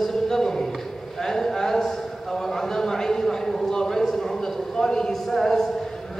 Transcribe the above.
Nabawi. And as our Allama Aini rahimahullah writes in Umdat al-Qari, he says